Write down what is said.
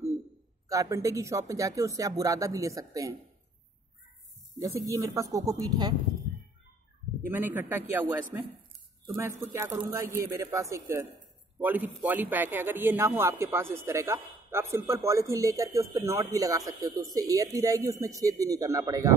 Carpenter की shop में जाके उससे आप बुरादा भी ले सकते हैं। जैसे कि ये मेरे पास कोकोपीट है, ये मैंने इकट्ठा किया हुआ है इसमें, तो मैं इसको क्या करूँगा, ये मेरे पास एक पॉली पैक है। अगर ये ना हो आपके पास इस तरह का तो आप सिंपल पॉलीथीन लेकर के उस पर नॉट भी लगा सकते हो, तो उससे एयर भी रहेगी, उसमें छेद भी नहीं करना पड़ेगा।